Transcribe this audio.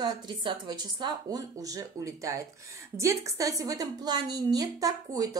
30 числа он уже улетает. Дед, кстати, в этом плане не такой.